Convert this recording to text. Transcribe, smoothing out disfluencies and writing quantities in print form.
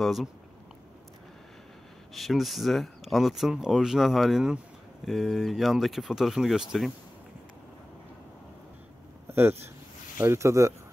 Lazım. Şimdi size anıtın orijinal halinin yandaki fotoğrafını göstereyim. Evet, haritada.